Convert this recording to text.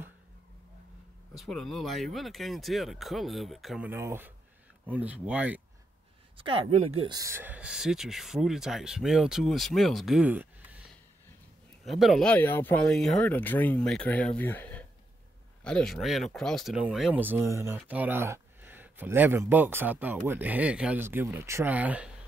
That's what it look like. You really can't tell the color of it coming off on this white. It's got really good citrus fruity type smell to it. It smells good. I bet a lot of y'all probably ain't heard of Dreamaker, have you? I just ran across it on Amazon. I thought for 11 bucks, I thought, what the heck? I just give it a try.